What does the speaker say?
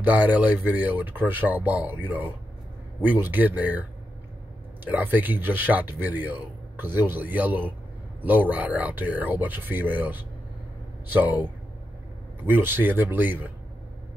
Died LA video at the Crenshaw Mall, you know. We was getting there, and I think he just shot the video because it was a yellow lowrider out there, a whole bunch of females. So we were seeing them leaving.